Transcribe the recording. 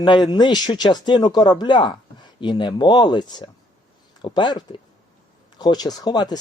Найнижчу частину корабля і не молиться. Упертий, хоче сховати.